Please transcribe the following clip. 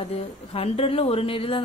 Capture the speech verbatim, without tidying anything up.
அது ஹண்ட்ரட்ல ஒரு நீடில் தான்.